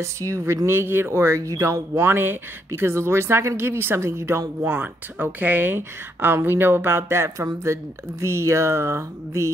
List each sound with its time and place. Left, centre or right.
0.0 s speech: right
4.6 s speech: right